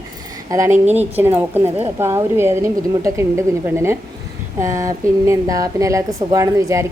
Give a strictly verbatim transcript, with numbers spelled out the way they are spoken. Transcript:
അതാണ് ഇങ്ങനെ ഇച്ചിനെ നോക്കുന്നത്. അപ്പോൾ ആ ഒരു വേദനയും ബുദ്ധിമുട്ടൊക്കെ ഉണ്ട് കുഞ്ഞു പെണ്ണിന്. പിന്നെന്താ, പിന്നെ എല്ലാവർക്കും സുഖമാണെന്ന് വിചാരിക്കുന്നു.